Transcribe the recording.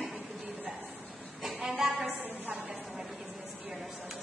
We could be the best. And that person, if you haven't guessed already, is Miss Beard, our social